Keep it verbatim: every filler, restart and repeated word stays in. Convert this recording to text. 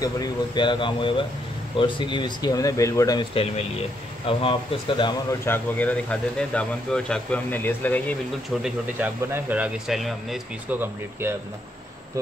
के ऊपर भी बहुत प्यारा काम हुआ है और स्लीव इसकी हमने bell bottom style में ली है। अब हम आपको इसका दामन और चाक वगैरह दिखा देते हैं। दामन पे और चाक पे हमने लेस लगाई है, बिल्कुल छोटे छोटे चाक बनाए, फिराक स्टाइल में हमने इस पीस को कंप्लीट किया है अपना। तो।